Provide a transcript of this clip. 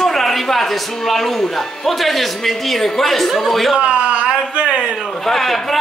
Sono arrivate sulla Luna, potete smentire questo voi? Ah, è vero!